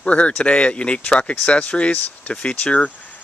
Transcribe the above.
We're here today at Unique Truck Accessories to feature